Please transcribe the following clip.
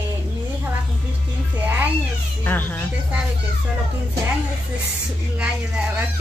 Mi hija va a cumplir 15 años y usted sabe que solo 15 años es un año nada más.